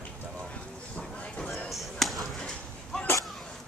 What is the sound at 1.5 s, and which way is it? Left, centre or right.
Basketball bounce, centre.